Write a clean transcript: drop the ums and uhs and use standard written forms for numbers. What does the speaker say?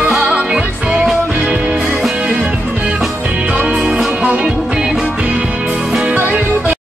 Gracefully, though you hold me, baby.